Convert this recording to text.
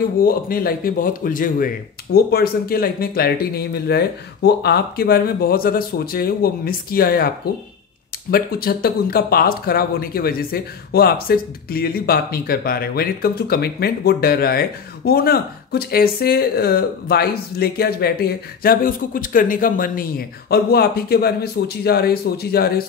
वो अपने लाइफ में बहुत उलझे हुए हैं, वो पर्सन के लाइफ में क्लैरिटी नहीं मिल रहा है, वो आपके बारे में बहुत ज़्यादा सोचे हैं, वो मिस किया है आपको, बट कुछ हद तक उनका पास्ट खराब होने की वजह से वो आपसे क्लियरली बात नहीं कर पा रहे। When it comes to commitment वो डर रहा है, वो ना कुछ ऐसे वाइब्स लेके आज बैठे हैं जहाँ पे उसको कुछ करने का मन नहीं है और वो आप ही के बारे में सोची जा रहे, सोची जा रहे।